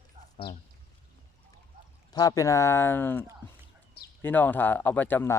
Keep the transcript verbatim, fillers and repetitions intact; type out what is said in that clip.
อ่า ถ้าเป็นอ่า พี่น้องถ้าเอาไปจำหน่าย